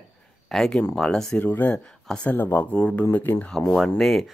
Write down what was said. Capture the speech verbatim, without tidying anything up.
ඇයගේ මළ සිරුර අසල වගුරු බිමකින් හමුවන්නේ.